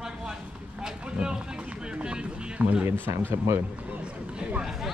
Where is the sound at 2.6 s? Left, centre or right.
Right.